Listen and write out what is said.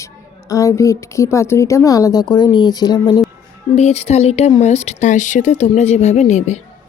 আর ভেটকি পাতুরিটা আমরা আলাদা করে নিয়েছিলাম, মানে ভেজ থালিটা মাস্ট, তার সাথে তোমরা যেভাবে নেবে।